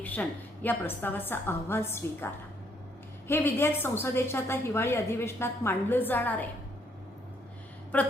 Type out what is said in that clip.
या प्रस्तावाचा अहवाल स्वीकारला. हे विधेयक संसदेच्या आता हिवाळी अधिवेशनात मांडलं जाणार आहे.